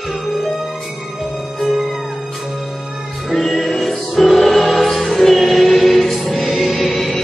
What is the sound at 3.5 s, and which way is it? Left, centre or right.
Music, centre.